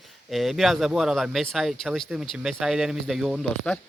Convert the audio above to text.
Biraz da bu aralar mesai çalıştığım için mesailerimiz de yoğun dostlar.